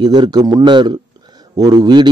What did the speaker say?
இதற்கு முன்னர் ஒரு வீடியோ.